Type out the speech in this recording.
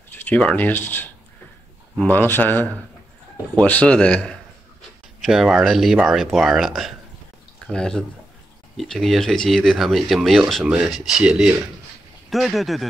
这菊宝呢，忙山火似的，最爱玩的李宝也不玩了，看来是这个饮水机对他们已经没有什么吸引力了。对对对对。